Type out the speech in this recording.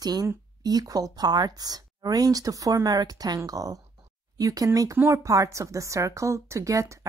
Equal parts arranged to form a rectangle. You can make more parts of the circle to get a